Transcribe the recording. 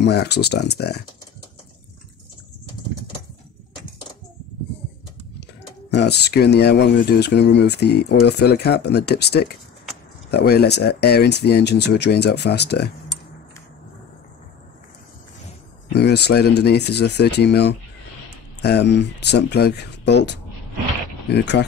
My axle stands there. Now it's securing the air. What I'm going to do is going to remove the oil filler cap and the dipstick. That way it lets air into the engine so it drains out faster. I'm going to slide underneath is a 13mm sump plug bolt. I'm going to crack